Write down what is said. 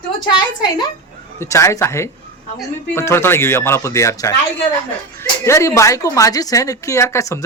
तो चायच आहे ना? ते चायच आहे. हा, मग मी पण थोडं थोडं घेऊया, मला पण दे यार चाय. काय गरज नाही. यार, ही बायको माझीच आहे नक्की यार, काय समजत.